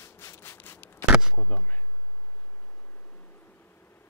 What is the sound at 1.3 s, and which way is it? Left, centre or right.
Bee, centre.